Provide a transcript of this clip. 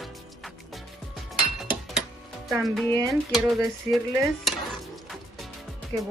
También quiero decirles que